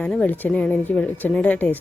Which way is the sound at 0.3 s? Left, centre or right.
Left.